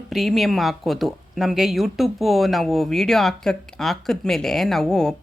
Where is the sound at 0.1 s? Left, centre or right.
Centre.